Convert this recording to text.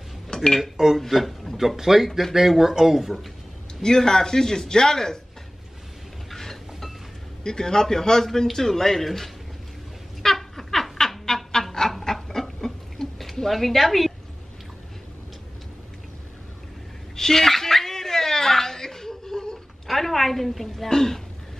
Oh, the plate that they were over. You have. She's just jealous. You can help your husband too later. Lovey dovey. She cheated. I don't know why I didn't think that.